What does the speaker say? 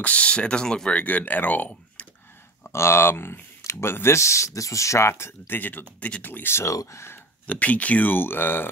It doesn't look very good at all. But this was shot digitally, so the PQ.